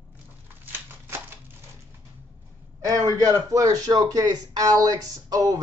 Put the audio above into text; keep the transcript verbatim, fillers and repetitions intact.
And we've got a Fleer Showcase, Alex Ovechkin.